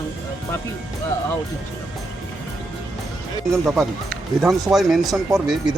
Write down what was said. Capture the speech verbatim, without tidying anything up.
মাফি হওয়া উচিত ছিল। ব্যাপারী বিধানসভায় মেনশন পর্বে।